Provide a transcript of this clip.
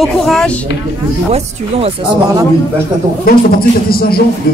Bon courage. Ouais, si tu veux, on va s'asseoir là. Oui, bah, je t'attends. Non, je suis parti quartier Saint-Jean.